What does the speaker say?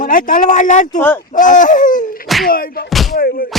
તલવાર લાવ તું. ઓય બાપા, ઓય, ઓય.